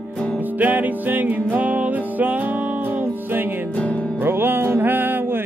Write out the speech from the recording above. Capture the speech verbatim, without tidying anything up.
Was Daddy singing all the songs, singing Roll On Highway.